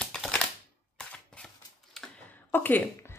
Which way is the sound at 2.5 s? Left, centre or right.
Left.